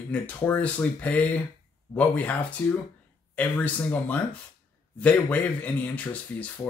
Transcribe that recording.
Notoriously pay what we have to every single month. They waive any interest fees for